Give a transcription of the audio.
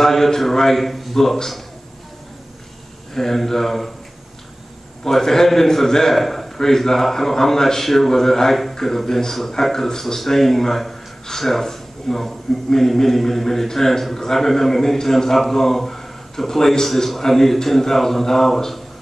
To write books. And boy, if it hadn't been for that, praise God, I'm not sure whether I could have sustained myself, you know, many, many, many, many times, because I remember many times I've gone to places I needed $10,000.